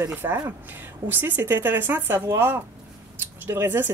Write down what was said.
Allez faire. Aussi, c'est intéressant de savoir, je devrais dire, c'est